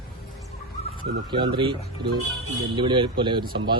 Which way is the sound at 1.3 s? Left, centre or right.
Centre.